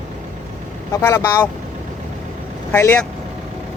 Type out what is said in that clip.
เอาคาราบาว ใครเลี้ยง